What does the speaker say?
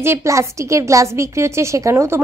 যে প্লাস্টিকের গ্লাস বিক্রি হচ্ছে সেখানেও তোমরা।